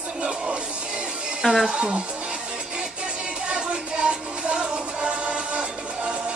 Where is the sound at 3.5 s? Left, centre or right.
Centre.